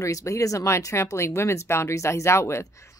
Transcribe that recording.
But he doesn't mind trampling women's boundaries that he's out with.